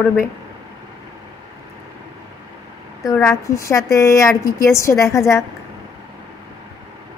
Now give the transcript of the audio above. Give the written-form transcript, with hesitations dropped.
করবে। তো রাখির সাথে আর কি কি এসছে দেখা যাক।